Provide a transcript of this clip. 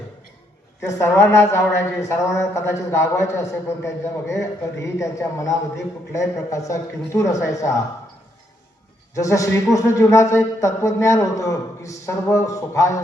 ते सर्वांनाच आवडायचे, सर्वांना कदाचित रागवायचे असे, पण त्यांच्यामागे कधीही त्यांच्या मनामध्ये कुठल्याही प्रकारचा किंतु नसायचा. जसं श्रीकृष्ण जीवनाचं एक तत्वज्ञान होतं की सर्व सुखाय.